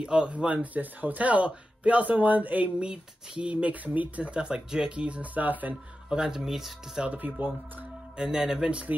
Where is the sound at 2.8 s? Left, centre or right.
Right.